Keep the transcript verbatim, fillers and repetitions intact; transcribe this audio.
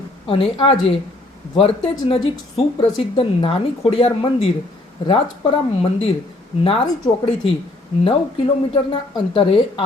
અને આજે વરતેજ નજીક સુપ્રસિદ્ધ નાની ખોડિયાર મંદિર, રાજપરા મંદિર, નારી ચોકડીથી નવ કિલોમીટરના અંતરે.